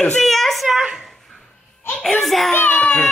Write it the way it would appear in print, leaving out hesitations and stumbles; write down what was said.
Ik ben Jesse. Ik ben.